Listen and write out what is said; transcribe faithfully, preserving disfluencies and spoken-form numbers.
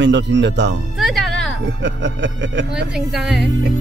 面都听得到。真的假的？我很紧张哎。